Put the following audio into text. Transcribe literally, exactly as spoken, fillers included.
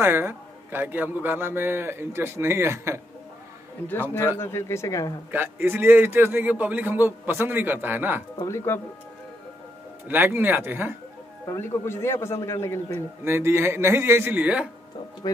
है क्या कि हमको गाना में इंटरेस्ट नहीं है। इंटरेस्ट नहीं है तो फिर कैसे गाए हैं? का इसलिए इंटरेस्ट नहीं कि पब्लिक हमको पसंद नहीं करता है ना। पब्लिक को आप लाइक नहीं आते हैं। पब्लिक को कुछ दिया पसंद करने के लिए पहले? नहीं दिए हैं, नहीं दिए इसीलिए। तो आपको।